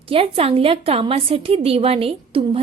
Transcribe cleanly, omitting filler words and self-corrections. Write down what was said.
या चांगल्या कामासाठी देवाने तुम्हाला.